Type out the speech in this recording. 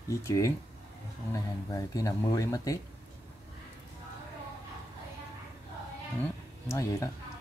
Di chuyển. Con này hàng về khi nào mưa em mới test. Ừ, nó vậy đó.